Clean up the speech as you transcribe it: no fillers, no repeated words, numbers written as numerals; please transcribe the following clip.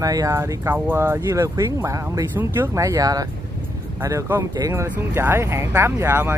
Nay đi câu với Lê Khuyến mà ông đi xuống trước nãy giờ rồi. Được có một chuyện xuống trễ, hẹn 8 giờ mà.